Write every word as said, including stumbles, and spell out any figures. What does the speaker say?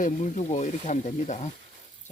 물 주고 이렇게 하면 됩니다.